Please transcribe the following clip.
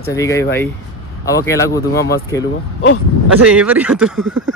चली गई भाई, अब अकेला कूदूंगा, मस्त खेलूंगा। ओह अच्छा यहीं पर ही हो तू।